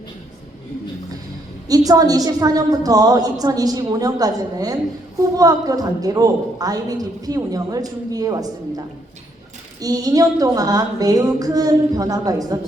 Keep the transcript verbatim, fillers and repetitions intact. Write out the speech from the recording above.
이천이십사 년부터 이천이십오 년까지는 후보학교 단계로 아이비디피 운영을 준비해 왔습니다. 이 이 년 동안 매우 큰 변화가 있었는데.